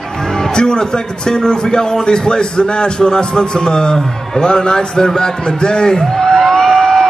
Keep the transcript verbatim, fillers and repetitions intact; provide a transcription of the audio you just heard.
Do want to thank the Tin Roof. We got one of these places in Nashville, and I spent some uh, a lot of nights there back in the day.